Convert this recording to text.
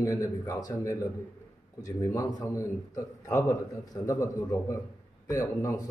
ངོས་ནས་དགག་བྱ་མེད་ལབ་འདུག་སྐུ་མཁྱེན་མི་མང་ཚང་མས་ད་བར་དུ་ད་ལྟ་བར་དུ་རོགས་པ་དཔེ་ཡག་པོ་གནང་སོང་།